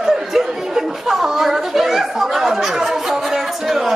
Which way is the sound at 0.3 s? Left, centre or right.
Centre.